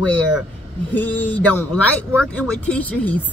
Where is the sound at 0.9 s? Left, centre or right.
Centre.